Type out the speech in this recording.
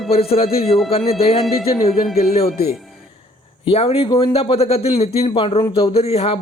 परिसरातील युवकांनी दहीहंडीचे नियोजन केलेले होते. यावेळी गोविंदा पथकातील नितीन पांडुरंग चौधरी हा.